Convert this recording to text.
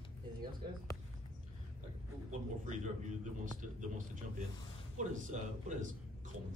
Anything else, guys? Like, one more for either of you that wants to jump in. What is Coleman